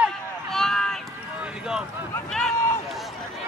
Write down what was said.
Here we go.